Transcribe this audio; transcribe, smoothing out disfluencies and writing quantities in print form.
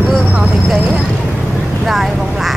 Vương Hoàng Thị Kỷ. Rồi vòng lại.